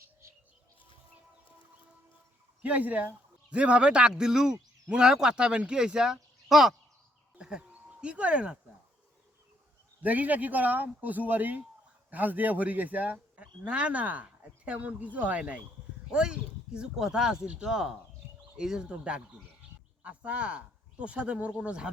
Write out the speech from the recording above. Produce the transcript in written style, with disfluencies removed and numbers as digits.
কি হয়েছে রে? যেভাবে ডাক দিলু মনে হয় কথা বেন, কি হয়েছে ক? কি করেন আচ্ছা? দেখিস না কি করাম, কচু বাড়ি ঘাস দিয়ে ভরি গেছে। না না, তেমন কিছু হয় নাই, ওই কিছু কথা আছিল তো, এই জন্য তোকে ডাক দিল। আচ্ছা, তোর সাথে মোর কোনো।